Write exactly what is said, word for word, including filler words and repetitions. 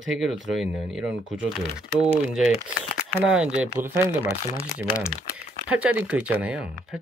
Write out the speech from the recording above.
세 개로 들어있는 이런 구조들. 또 이제 하나 이제 보도 사장님들 말씀하시지만 팔자 링크 있잖아요.